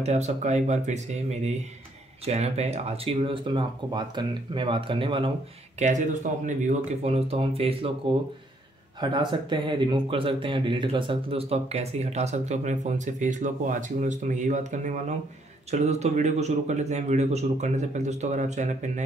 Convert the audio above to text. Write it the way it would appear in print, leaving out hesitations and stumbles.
आप सबका एक बार फिर से मेरे चैनल पे। आज की वीडियो दोस्तों मैं आपको बात करने वाला हूँ कैसे दोस्तों अपने वीवो के फ़ोन दोस्तों हम फेस लॉक को हटा सकते हैं, रिमूव कर सकते हैं, डिलीट कर सकते हैं। दोस्तों आप कैसे हटा सकते हो अपने फ़ोन से फेस लॉक को, आज की वीडियो दोस्तों मैं यही बात करने वाला हूँ। चलो दोस्तों वीडियो को शुरू कर लेते हैं। वीडियो को शुरू करने से पहले दोस्तों अगर आप चैनल पर नए